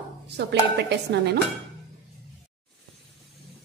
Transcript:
So plate పెట్టేస్తున్నాను నేను.